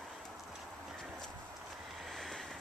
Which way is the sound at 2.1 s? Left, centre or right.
Centre.